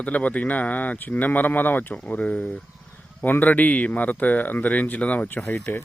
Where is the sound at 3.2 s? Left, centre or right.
Left.